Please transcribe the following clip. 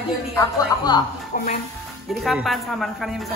Aku komen. Jadi kapan Salman Khan yang bisa